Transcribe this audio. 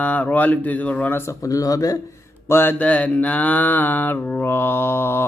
র আলিফ দুই জবর র না সফ হবে কদ না র।